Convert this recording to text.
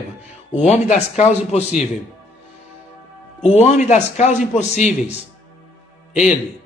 O homem das causas impossíveis. O homem das causas impossíveis. Ele.